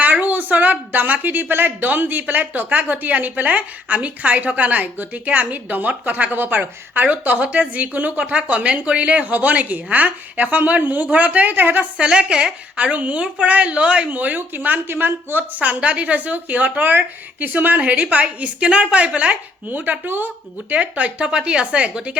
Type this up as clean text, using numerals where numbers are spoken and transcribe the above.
কাৰো ওচৰত দামাকি দি পেলাই, দম দি পেলাই টকা ঘটি আনি পেলাই আমি খাই থকা নাই। গতিকে আমি দমত কথা ক'ব পাৰোঁ। আৰু তহঁতে যিকোনো কথা কমেণ্ট কৰিলেই হ'ব নেকি? হা, এসময়ত মোৰ ঘৰতেই তেহেঁতে চেলেকে আৰু মোৰ পৰাই লয়। ময়ো কিমান কিমান ক'ত চান্দা দি থৈছোঁ। সিহঁতৰ কিছুমান হেৰি পায়, স্কেনাৰ পাই পেলাই মোৰ তাতো গোটেই তথ্য পাতি আছে। গতিকে।